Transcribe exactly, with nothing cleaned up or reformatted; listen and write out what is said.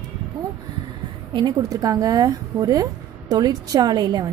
என்ன கொடுத்துருக்காங்க? ஒரு தொழிற்சாலையில்.